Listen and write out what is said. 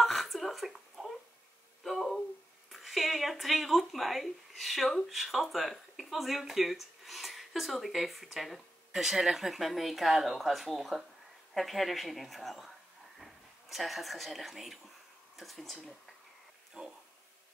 Toen dacht ik, oh no, geriatrie roept mij. Zo schattig. Ik vond het heel cute. Dat wilde ik even vertellen. Gezellig met mij mee Kalo gaat volgen. Heb jij er zin in, vrouw? Zij gaat gezellig meedoen. Dat vindt ze leuk. Oh.